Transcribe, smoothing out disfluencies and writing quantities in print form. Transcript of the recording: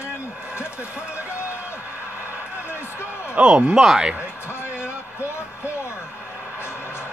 Tipped in front of the goal, and they score. Oh my! They tie it up 4-4.